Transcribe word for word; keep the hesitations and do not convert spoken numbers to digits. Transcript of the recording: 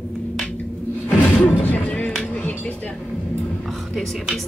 Känner du hur episkt det är? Oh, det är så episkt.